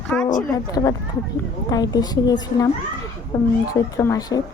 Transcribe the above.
তো হায়দ্রাবাদে থাকি, তাই দেশে গিয়েছিলাম চৈত্র মাসে।